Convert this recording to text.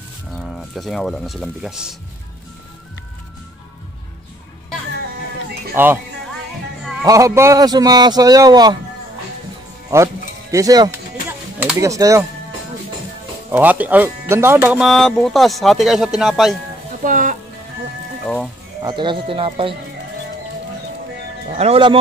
Kasi nga wala na silang bigas. Ah. Aba, sumasayaw ah. At, kasi oh. May bigas kayo. Oh, hati, oh, dandahan baka mabutas. Hati kayo sa tinapay. Apa. Oh, hati kayo sa tinapay. Ano ulam mo?